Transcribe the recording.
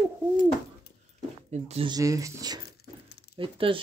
Это жесть. Это.